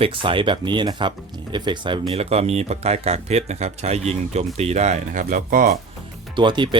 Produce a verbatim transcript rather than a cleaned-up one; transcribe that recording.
ฟกต์ใสแบบนี้นะครับเอฟเฟกต์ใสแบบนี้แล้วก็มีประกายกากเพชรนะครับ ใช้ยิงโจมตีได้นะครับ แล้วก็ ตัวที่เป็น